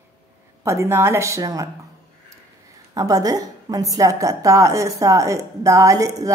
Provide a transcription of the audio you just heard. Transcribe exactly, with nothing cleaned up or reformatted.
പതിനാല് അക്ഷരങ്ങൾ. അപ്പം അത് മനസ്സിലാക്കുക. താ, സാ, ദാല്.